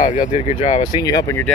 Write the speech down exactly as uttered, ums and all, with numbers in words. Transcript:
Y'all did a good job. I seen you helping your dad.